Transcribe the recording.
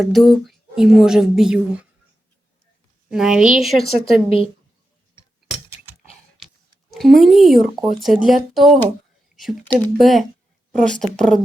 І, може, вб'ю. Навіщо це тобі? Мені, Юрко, це для того, щоб тебе просто.